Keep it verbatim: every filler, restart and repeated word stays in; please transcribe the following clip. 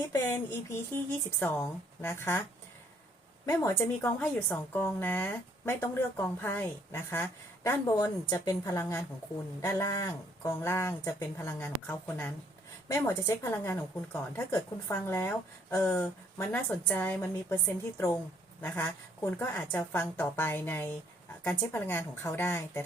นี่เป็น อี พี ที่ ยี่สิบสอง นะคะ แม่หมอจะมีกองไพ่อยู่ สอง กองนะ ไม่ต้องเลือกกองไพ่นะคะ ด้านบนจะเป็นพลังงานของคุณ ด้านล่าง กองล่างจะเป็นพลังงานของเขาคนนั้น แม่หมอจะเช็คพลังงานของคุณก่อน ถ้าเกิดคุณฟังแล้ว เออมันน่าสนใจ มันมีเปอร์เซ็นต์ที่ตรงนะคะ คุณก็อาจจะฟังต่อไปในการเช็คพลังงานของเขาได้แต่